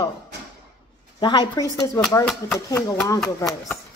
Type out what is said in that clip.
The High Priestess reversed with the King of Wands reversed.